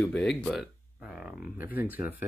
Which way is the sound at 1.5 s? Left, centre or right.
Right.